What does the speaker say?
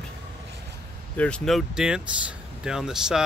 There's no dents down the side.